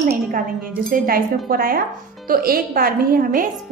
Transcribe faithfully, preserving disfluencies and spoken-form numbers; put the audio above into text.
नहीं निकालेंगे। जैसे डाइस में फोर आया तो एक बार में ही हमें।